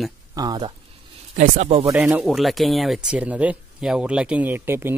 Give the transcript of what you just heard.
അതാ ഗൈസ്. അപ്പോൾ ഇവിടെയാണ് ഉരുളക്കിഴങ്ങ് ഞാൻ വെച്ചിരുന്നത്. ഈ ഉരുളക്കിഴങ്ങ് ഇട്ട് പിന്നെ.